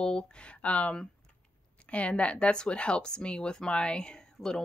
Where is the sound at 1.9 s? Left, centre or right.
Left.